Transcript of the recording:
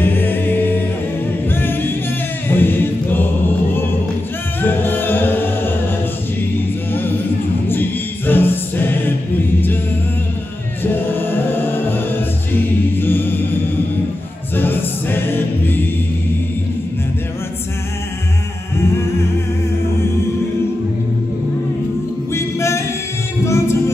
With gold, just Jesus, Jesus and me, just Jesus and me. Now there are times we may falter.